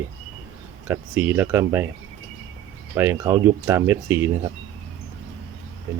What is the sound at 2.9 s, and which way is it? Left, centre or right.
Speech, centre.